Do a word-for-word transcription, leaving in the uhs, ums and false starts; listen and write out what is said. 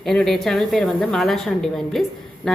என்னுடைய சேனல் பேர் வந்து மாலாஷான் டிவைன் ப்ளீஸ். நான்.